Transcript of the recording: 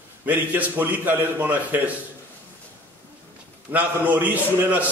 Μερικές πολύ καλές μοναχές να γνωρίσουν ένα